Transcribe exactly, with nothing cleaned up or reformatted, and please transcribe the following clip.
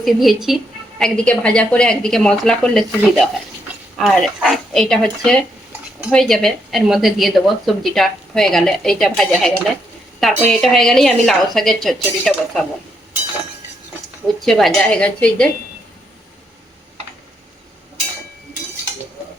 দিয়েছি, একদিকে ভাজা করে একদিকে মশলা করলে সুবিধা হয়। আর এটা হচ্ছে হয়ে যাবে, এর মধ্যে দিয়ে দেবো সবজিটা হয়ে গেলে, এইটা ভাজা হয়ে গেলে তারপরে এটা হয়ে গেলেই আমি লাউ শাকের চচ্চড়িটা বসাবো। উচ্ছে ভাজা হয়ে গেছে এই যে।